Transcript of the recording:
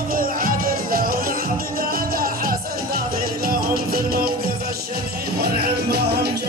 عادل لهم عضداد حسن دامي لهم في الموقف الشديد. ونعم بهم.